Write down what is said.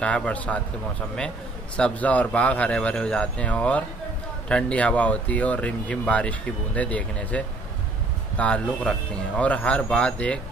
कहा बरसात के मौसम में सब्ज़ा और बाग हरे भरे हो जाते हैं और ठंडी हवा होती है और रिमझिम बारिश की बूंदें देखने से ताल्लुक़ रखती हैं। और हर बात एक।